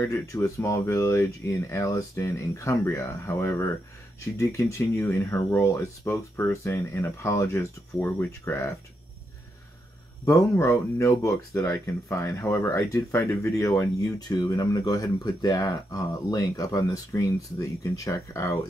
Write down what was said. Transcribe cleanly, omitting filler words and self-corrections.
To a small village in Alliston in Cumbria. However, she did continue in her role as spokesperson and apologist for witchcraft. Bone wrote no books that I can find. However, I did find a video on YouTube, and I'm going to go ahead and put that link up on the screen so that you can check out